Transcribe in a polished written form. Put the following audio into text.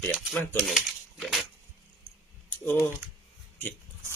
8มาตัวหนึ่งเดี๋ยวนะ โอ้ ผิด